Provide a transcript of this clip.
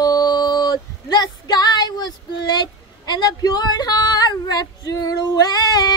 The sky was split and the pure in heart raptured away.